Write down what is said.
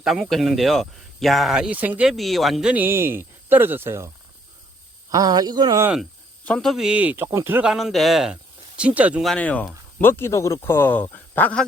따먹고 했는데요. 야, 이 생제비 완전히 떨어졌어요. 아, 이거는 손톱이 조금 들어가는데 진짜 어중간해요. 먹기도 그렇고 박하기.